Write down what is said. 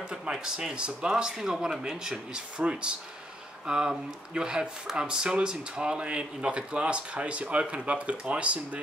That makes sense. The last thing I want to mention is fruits. You'll have sellers in Thailand in like a glass case. You open it up, you've got ice in there.